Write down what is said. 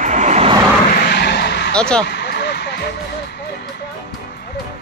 अच्छा।